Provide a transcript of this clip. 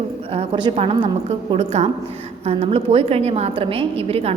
കുറച്ച് പണം നമുക്ക് കൊടുക്കാം, നമ്മൾ പോയി കഴിഞ്ഞാൽ മാത്രമേ ഇവർ.